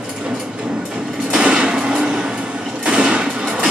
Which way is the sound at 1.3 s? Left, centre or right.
Right.